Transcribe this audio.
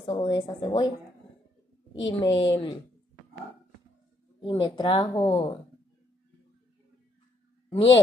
Solo de esas cebollas. Y me trajo miel.